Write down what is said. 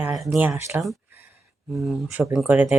নিয়ে আসলাম শপিং করে।